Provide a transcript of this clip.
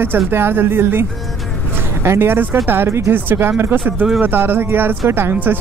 चलते हैं यार जल्दी जल्दी। एंड यार इसका टायर भी घिस चुका है, मेरे को सिद्धू भी बता रहा था कि यार इसको टाइम से।